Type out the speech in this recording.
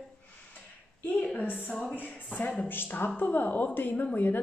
I sa ovih 7 štapova ovde imamo jedan